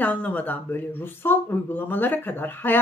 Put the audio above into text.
Planlamadan böyle ruhsal uygulamalara kadar.